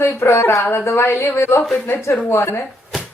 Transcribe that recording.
І програла. Давай лівий локоть на червоне.